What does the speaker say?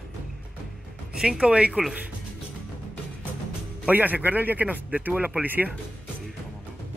Cinco vehículos. Oiga, ¿se acuerda el día que nos detuvo la policía? Sí, cómo no.